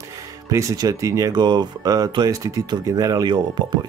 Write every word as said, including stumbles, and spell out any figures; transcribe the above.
Priseća ti njegov, to jest i Titov general Jovo Popović.